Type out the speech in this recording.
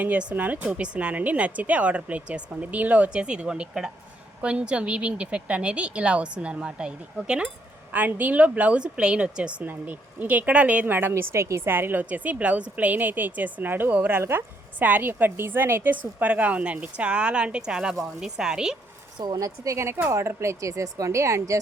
చేస్తున్నాను, చూపిస్తున్నానండి. నచ్చితే ఆర్డర్ ప్లేస్ చేసుకోండి. దీనిలో వచ్చేసి ఇదిగోండి, ఇక్కడ కొంచెం వీవింగ్ డిఫెక్ట్ అనేది ఇలా వస్తుందన్నమాట ఇది, ఓకేనా? అండ్ దీనిలో బ్లౌజ్ ప్లెయిన్ వచ్చేస్తుందండి. ఇంకెక్కడా లేదు మేడం మిస్టేక్. ఈ శారీలో వచ్చేసి బ్లౌజ్ ప్లెయిన్ అయితే ఇచ్చేస్తున్నాడు. ఓవరాల్గా శారీ యొక్క డిజైన్ అయితే సూపర్గా ఉందండి. చాలా అంటే చాలా బాగుంది శారీ. సో నచ్చితే కనుక ఆర్డర్ ప్లేస్ చేసేసుకోండి. And just